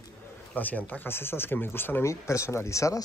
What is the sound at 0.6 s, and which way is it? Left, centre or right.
Speech, left.